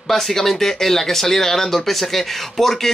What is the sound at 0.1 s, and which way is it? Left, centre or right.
Speech, centre.